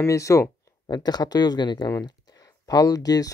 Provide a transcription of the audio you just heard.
Bitta xato yozgan ekan mana. Palgeso.